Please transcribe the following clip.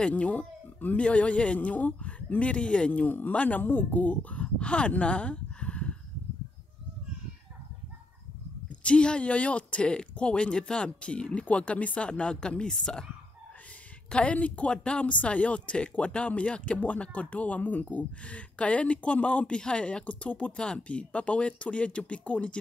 Yenyu, mioyo yenyu, mili yenyu, maana Mungu hana njia yoyote kwa wenye dhambi, ni kuangamiza na angamiza. Kaeni kwa damu saa yote, kwa damu yake mwana kondoo wa Mungu. Kaeni kwa maombi haya ya kutubu dhambi. Baba wetu uliye juu mbinguni.